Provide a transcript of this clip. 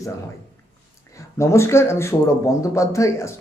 হয়। নমস্কার, আমি সৌরভ বন্দ্যোপাধ্যায়।